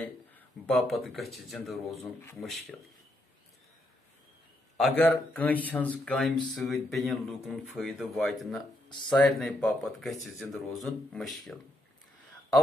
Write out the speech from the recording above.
باپتھ گژھِ زِندٕ روزُن مُشکِل۔ اگر کٲنٛسہِ ہٕنٛز کامہِ سۭتۍ بیٚین لوٗکن فٲیدٕ واتہِ نہٕ، سارنٕے باپتھ گژھِ زِندٕ روزُن مُشکِل۔